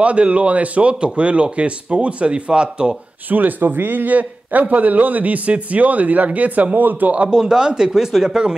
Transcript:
Padellone sotto, quello che spruzza di fatto sulle stoviglie, è un padellone di sezione di larghezza molto abbondante e questo gli ha permesso